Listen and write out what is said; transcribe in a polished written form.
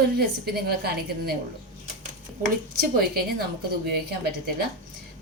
ഒരു റെസിപ്പി നിങ്ങളെ കാണിക്കുന്നതേ ഉള്ളൂ. പുളിച്ച് പോയി കഴിഞ്ഞാൽ നമുക്കത് ഉപയോഗിക്കാൻ പറ്റത്തില്ല.